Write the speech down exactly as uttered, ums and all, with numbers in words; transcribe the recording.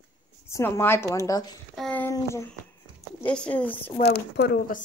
It's not my blender. And this is where we put all the